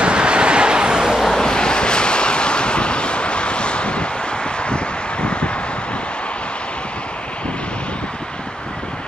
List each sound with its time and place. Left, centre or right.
0.0 s vehicle: right
1.4 s vehicle: left
4.6 s wind: left